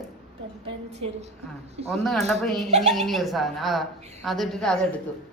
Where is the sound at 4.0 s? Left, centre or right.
Centre.